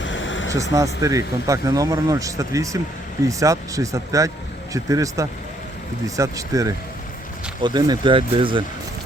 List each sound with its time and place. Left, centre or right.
0.0 s vehicle: left
0.5 s speech: centre